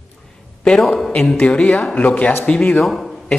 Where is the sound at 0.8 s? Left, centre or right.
Centre.